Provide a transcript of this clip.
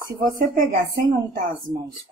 Se você pegar sem untar as mãos.